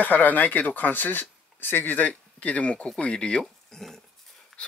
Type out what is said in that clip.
張らないけど、冠水石だけでもここいるよ。うん。